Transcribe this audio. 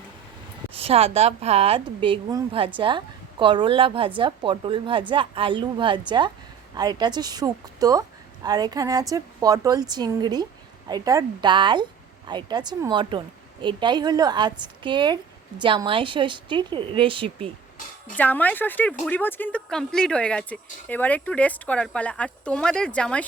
সাদা ভাত, বেগুন ভাজা, করলা ভাজা, পটল ভাজা, আলু ভাজা, আর এটা আছে শুক্তো, আর এখানে আছে পটল চিংড়ি, আর এটা ডাল, আর এটা আছে মটন। এটাই হলো আজকের জামাই ষষ্ঠীর রেসিপি। জামাই ষষ্ঠীর ভুড়ি ভোজ কিন্তু কমপ্লিট হয়ে গেছে, এবার একটু রেস্ট করার পালা। আর তোমাদের জামাই